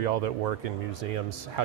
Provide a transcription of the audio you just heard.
Y'all that work in museums, how